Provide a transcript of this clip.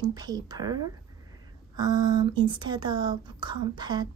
Paper instead of compact.